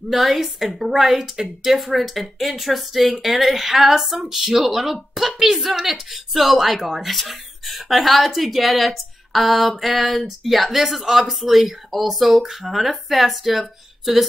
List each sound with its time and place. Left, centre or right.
0.1 s a woman's voice: centre